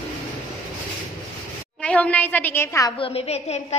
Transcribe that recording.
Ngày hôm nay gia đình em Thảo vừa mới về thêm cây.